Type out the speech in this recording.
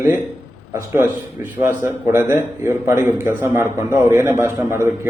ಅಷ್ಟು ವಿಶ್ವಾಸ ಕೊಡದೆ ಇವ್ರ ಪಾಡಿಗೆ ಇವ್ರು ಕೆಲಸ ಮಾಡಿಕೊಂಡು ಅವ್ರು ಏನೇ ಭಾಷಣ ಮಾಡಿದ್ರು.